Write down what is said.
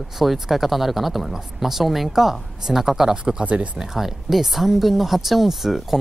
そういう使い方になるかなと思います。真正面か背中から吹く風ですね。はい。で、3分の8オンス、こ